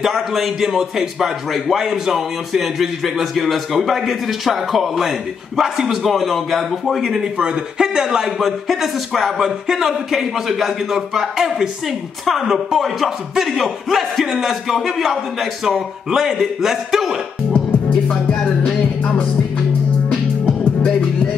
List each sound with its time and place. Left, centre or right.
0.0 s speech: centre
7.3 s speech: centre
18.0 s music: centre